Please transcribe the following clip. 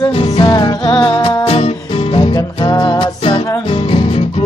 Sengsara, takkan rasa hanggungku.